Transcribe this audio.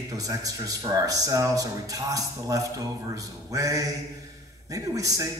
Those extras for ourselves, or we toss the leftovers away. Maybe we save